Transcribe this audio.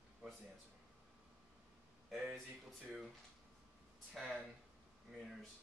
What's the answer? A is equal to 10 meters.